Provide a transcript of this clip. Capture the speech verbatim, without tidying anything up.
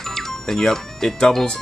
Then yep, it doubles.